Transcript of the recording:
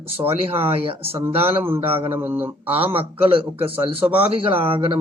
സ്വാലിഹായ സന്താനമുണ്ടാകണമെന്നും ആ മക്കള് ഒക്കെ സൽസ്വഭാവികളാകണം.